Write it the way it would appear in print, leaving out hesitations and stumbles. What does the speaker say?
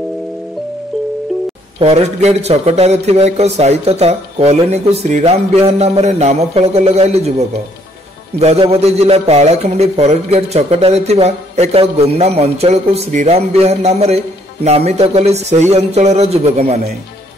Forest gate ଛକଠାରେ ଥିବା ଏକ ସାହି ତଥା କଲୋନୀକୁ ଶ୍ରୀରାମ ବିହାର ନାମରେ ନାମ ଫଳକ ଲଗାଇଲେ ଯୁବକ। ଗଜପତି ଜିଲ୍ଲା ପାରଳାଖେମୁଣ୍ଡି ଫରେଷ୍ଟ ଗେଟ୍ ଛକଠାରେ ଥିବା ଏକ ଗୁମନାମ ଅଞ୍ଚଳକୁ ଶ୍ରୀରାମ ବିହାର ନାମରେ ନାମିତ କଲେ ସେହି ଅଞ୍ଚଳର ଯୁବକମାନେ।